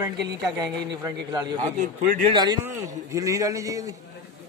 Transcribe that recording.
के लिए क्या कहेंगे न्यू फ्रंट के खिलाड़ियों के लिए? तो थोड़ी ढील डाली उन्होंने, ढील नहीं डालनी चाहिए थी।